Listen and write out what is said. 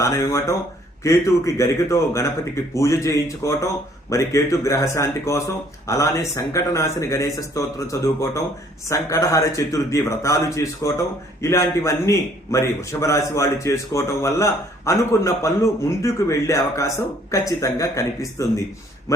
దానం ఇవ్వటం, కేతువుకి గరికతో గణపతికి పూజ చేయించుకోవటం, మరి కేతు గ్రహశాంతి కోసం, అలానే సంకటనాశని గణేశ స్తోత్రం చదువుకోవటం, సంకటహర చతుర్థి వ్రతాలు చేసుకోవటం, ఇలాంటివన్నీ మరి వృషభ రాశి వాళ్ళు చేసుకోవటం వల్ల అనుకున్న పనులు ముందుకు వెళ్లే అవకాశం ఖచ్చితంగా కనిపిస్తుంది.